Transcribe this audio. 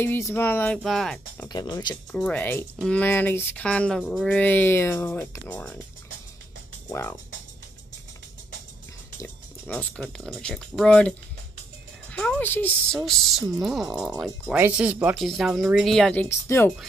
Maybe it's about like that. Okay, let me check Gray. Man, he's kind of real ignorant. Wow. Yep, that's good. Let me check Rudd. How is he so small? Like, why is his bucket not 3D? I think still.